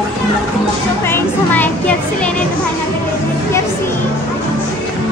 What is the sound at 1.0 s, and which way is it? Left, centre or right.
Music, centre.